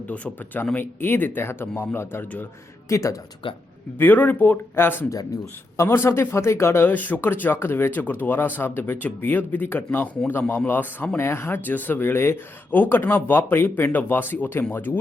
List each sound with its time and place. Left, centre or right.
0.1 s speech: left
2.9 s speech: left
3.9 s speech: left
4.7 s speech: left
5.7 s speech: left
6.8 s speech: left
11.2 s speech: left
12.7 s speech: left